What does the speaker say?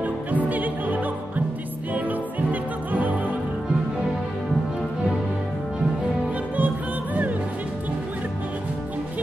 Castellano antes de hacerte tratar. Cuando cabalgue en tu cuerpo.